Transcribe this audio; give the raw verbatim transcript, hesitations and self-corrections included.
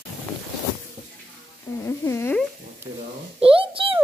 Mm-hmm.